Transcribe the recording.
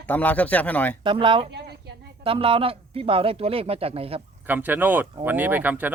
ตำลาวแซ่บๆให้หน่อย ตำลาว ตำลาวนะพี่บ่าวได้ตัวเลขมาจากไหนครับ คำชะโนดวันนี้ไปคำชะโนด